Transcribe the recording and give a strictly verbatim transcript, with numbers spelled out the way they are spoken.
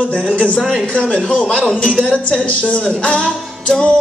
Then, cause I ain't coming home. I don't need that attention. I don't.